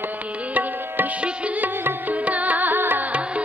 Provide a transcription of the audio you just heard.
इश्क खुदा।